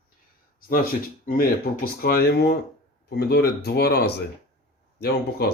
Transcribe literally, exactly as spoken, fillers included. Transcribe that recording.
Значить, ми пропускаємо помідори два рази. Я вам показую.